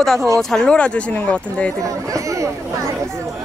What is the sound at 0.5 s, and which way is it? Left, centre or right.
Speech, centre.